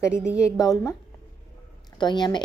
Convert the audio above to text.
કરી દઈએ એક બાઉલમાં. તો અહીંયા મેં